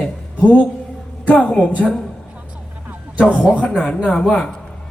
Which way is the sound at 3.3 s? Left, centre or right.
Right.